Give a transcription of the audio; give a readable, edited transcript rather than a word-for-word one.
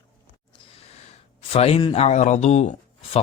ഫഇൻ അഅറദു.